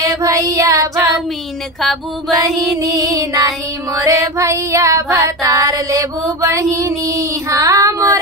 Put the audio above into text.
भैया चाउमीन खाबू बहिनी, नहीं मोरे भैया भतार लेबू बहिनी। हाँ मोरे।